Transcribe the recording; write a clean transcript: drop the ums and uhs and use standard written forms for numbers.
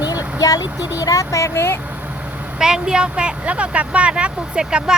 นี้ยาริสจีดีนะแปลงนี้ แปลงเดียวแปะแล้วก็กลับบ้านนะปลูกเสร็จกลับบ้าน